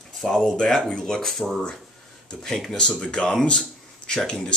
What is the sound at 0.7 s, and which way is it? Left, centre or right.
Speech, centre.